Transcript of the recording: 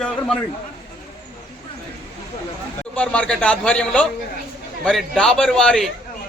మనవి. Super market ఆధ్వర్యంలో మరి డాబర్ వారి